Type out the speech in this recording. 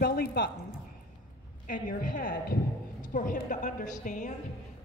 Belly button and your head for him to understand.